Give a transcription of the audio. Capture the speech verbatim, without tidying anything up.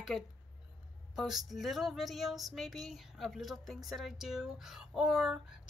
I could post little videos maybe of little things that I do, or